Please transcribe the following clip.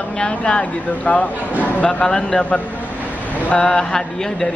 Nyangka gitu kalau bakalan dapat hadiah dari.